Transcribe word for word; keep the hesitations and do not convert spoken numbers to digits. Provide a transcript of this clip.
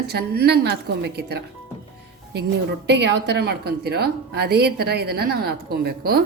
ಚೆನ್ನಾಗಿ ನಾದ್ಕೊಬೇಕು ಈ ಥರ. ಈಗ ನೀವು ರೊಟ್ಟಿಗೆ ಯಾವ ಥರ ಮಾಡ್ಕೊತೀರೋ ಅದೇ ಥರ ಇದನ್ನು ನಾವು ನಾದ್ಕೊಬೇಕು.